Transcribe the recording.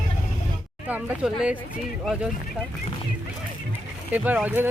তো আমরা চলে এসেছি অযোধ্যা। এবার অযোধ্যা।